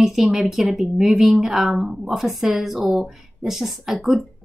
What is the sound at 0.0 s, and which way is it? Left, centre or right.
A woman's voice, centre.